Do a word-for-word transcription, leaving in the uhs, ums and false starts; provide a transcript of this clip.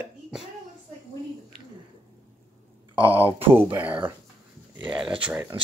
He kind of looks like Winnie the Pooh. Oh, Pooh Bear. Yeah, that's right.